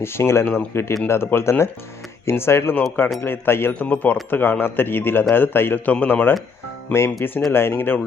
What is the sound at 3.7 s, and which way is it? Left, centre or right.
A man's voice, centre.